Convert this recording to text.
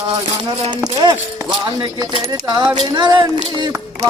వినరండి, వాల్మీకి చరిత వినరండి.